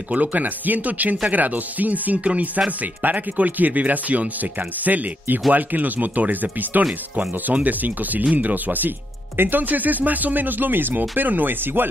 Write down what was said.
Colocan a 180 grados sin sincronizarse para que cualquier vibración se cancele, igual que en los motores de pistones, cuando son de 5 cilindros o así. Entonces es más o menos lo mismo, pero no es igual.